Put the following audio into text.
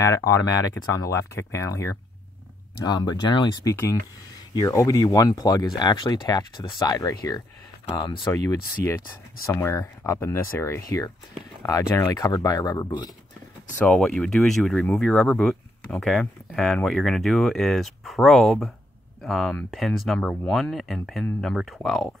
Automatic, it's on the left kick panel here. But generally speaking, your OBD1 plug is actually attached to the side right here. So you would see it somewhere up in this area here, generally covered by a rubber boot. So what you would do is you would remove your rubber boot, okay? And what you're gonna do is probe pins number 1 and pin number 12.